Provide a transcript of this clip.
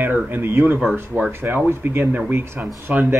Matter in the universe works. They always begin their weeks on Sunday.